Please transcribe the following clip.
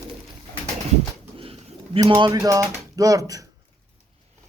Bir mavi daha. 4.